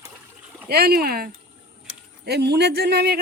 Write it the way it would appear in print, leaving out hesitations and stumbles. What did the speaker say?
এই অনিমা, এই মুনের জন্য আমি।